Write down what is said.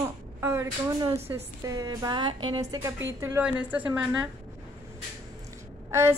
A ver cómo nos va en este capítulo, en esta semana.